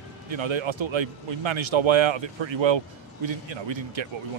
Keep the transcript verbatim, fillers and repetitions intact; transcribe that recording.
You know, they, I thought they we managed our way out of it pretty well. We didn't, you know, we didn't get what we wanted.